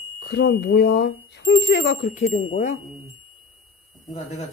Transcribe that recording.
그럼 뭐야? 형제가 그렇게 된 거야? 그러니까 내가.